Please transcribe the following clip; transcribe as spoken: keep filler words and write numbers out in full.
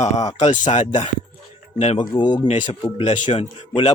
Kalsada na mag-uugnay sa poblasyon. Mula